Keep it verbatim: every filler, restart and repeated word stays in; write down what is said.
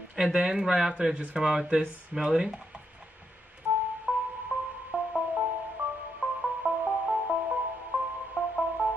And then right after I just come out with this melody.